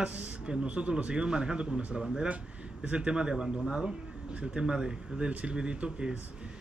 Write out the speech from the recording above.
Que nosotros lo seguimos manejando como nuestra bandera es el tema de Abandonado, es el tema del silbidito, que es.